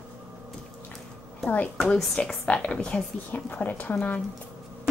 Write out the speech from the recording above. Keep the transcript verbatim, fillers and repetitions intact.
I like glue sticks better because you can't put a ton on.